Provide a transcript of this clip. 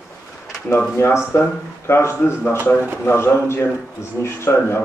Nad miastem, każdy z narzędziem zniszczenia.